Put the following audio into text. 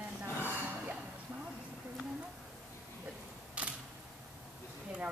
And yeah, smile, just look right in camera. Good. Okay, now.